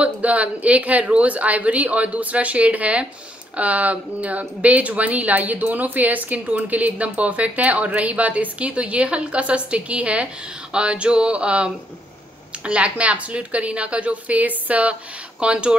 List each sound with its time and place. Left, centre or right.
0.0 s a woman's voice: right